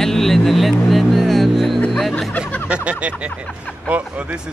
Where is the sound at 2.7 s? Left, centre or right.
Centre.